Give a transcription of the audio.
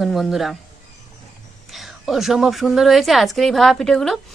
বন্ধুরা, অসম্ভব সুন্দর হয়েছে আজকের এই ভাপা পিঠেগুলো।